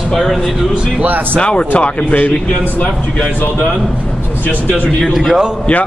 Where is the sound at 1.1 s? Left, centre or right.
Right.